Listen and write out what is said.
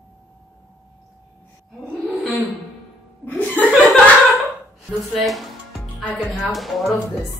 Looks like I can have all of this.